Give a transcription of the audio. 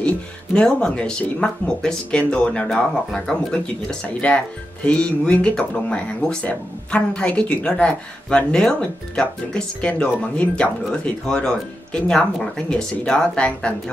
Nếu mà nghệ sĩ mắc một cái scandal nào đó hoặc là có một cái chuyện gì đó xảy ra thì nguyên cái cộng đồng mạng Hàn Quốc sẽ phanh thay cái chuyện đó ra. Và nếu mà gặp những cái scandal mà nghiêm trọng nữa thì thôi rồi, cái nhóm hoặc là cái nghệ sĩ đó tan tành theo.